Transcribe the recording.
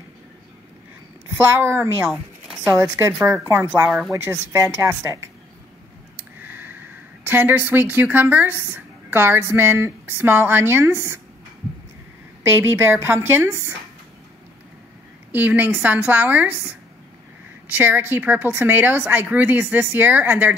Flour or meal. So it's good for corn flour, which is fantastic. Tender sweet cucumbers, Guardsman small onions, baby bear pumpkins, evening sunflowers, Cherokee purple tomatoes. I grew these this year and they're